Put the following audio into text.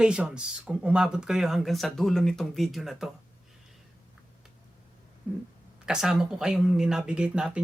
Congratulations kung umabot kayo hanggang sa dulo nitong video na to. Kasama ko kayong ninavigate natin.